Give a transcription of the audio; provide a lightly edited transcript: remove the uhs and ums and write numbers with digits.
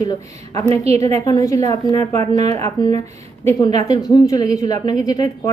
আপনাকে এটা দেখানো হয়েছিল আপনার পার্টনার আপনার, দেখুন রাতের ঘুম চলে গেছিলো, আপনাকে যেটা।